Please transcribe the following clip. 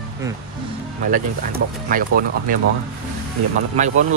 មកឥឡូវយើងទៅunbox microphone ទាំងអស់គ្នាហ្មងនេះ microphone។